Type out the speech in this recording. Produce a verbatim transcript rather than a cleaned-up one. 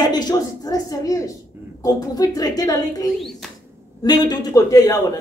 Y a des choses très sérieuses qu'on pouvait traiter dans l'église. Ndenge touti koteya awa.